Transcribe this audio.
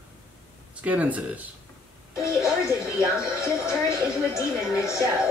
Let's get into this. Or did Bianca just turn into a demon mid-show?